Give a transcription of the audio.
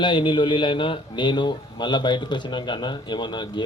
ఎన్ని లొల్లీలైనా నేను మళ్ళీ బయటకు వచ్చినాక అన్న ఏమన్నా గేమ్.